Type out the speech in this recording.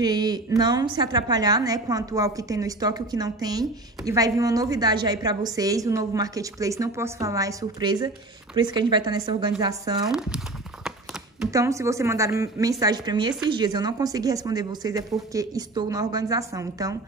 De não se atrapalhar, né, quanto ao que tem no estoque, o que não tem. E vai vir uma novidade aí pra vocês, o novo marketplace, não posso falar, é surpresa. Por isso que a gente vai estar nessa organização. Então, se você mandar mensagem pra mim esses dias, eu não consegui responder vocês, é porque estou na organização. Então,